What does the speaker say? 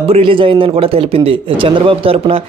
డబ్బు రిలీజ్ అయిందని కూడా తెలిపింది. చంద్రబాబు తరపున